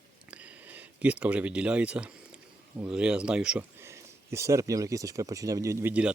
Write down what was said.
Кістка вже відділяється. Вже я знаю, що із серпня вже кісточка починає відділятися.